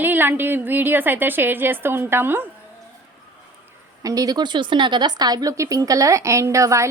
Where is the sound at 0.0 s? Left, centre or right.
Right.